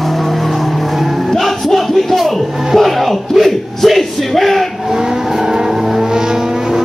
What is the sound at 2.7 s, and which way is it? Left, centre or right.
Music, centre.